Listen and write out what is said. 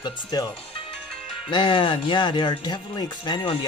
But still, man, yeah, they are definitely expanding on the